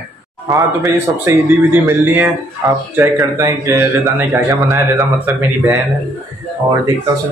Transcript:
हाँ तो भाई सबसे ईदी वीदी मिल रही है। आप चेक करते हैं कि रिदा ने क्या क्या बनाया। रिदा मतलब मेरी बहन है, और देखता हूँ।